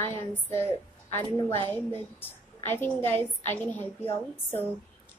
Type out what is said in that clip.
Answer. I don't know why, but I think guys I can help you out. So.